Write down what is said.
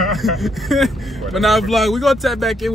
But now, vlog, we gonna tap back in.